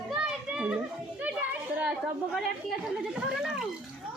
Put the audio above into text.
তোরা সব গাড়ি আটকে গেছে, আমরা যেতে পারবো না।